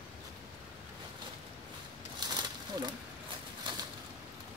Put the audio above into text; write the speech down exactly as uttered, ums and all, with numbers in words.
Hold on.